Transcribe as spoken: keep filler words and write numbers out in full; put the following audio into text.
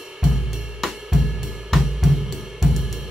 (no speech)